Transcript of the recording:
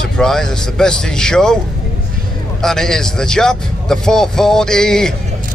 Surprise, it's the best in show, and it is the Jap, the 440.